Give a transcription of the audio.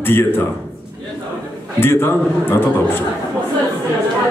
Dieta. Dieta? No to dobrze.